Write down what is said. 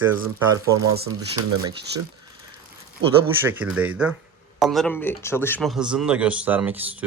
Bilgisayarınızın performansını düşürmemek için. Bu da bu şekildeydi. Fanların bir çalışma hızını da göstermek istiyorum.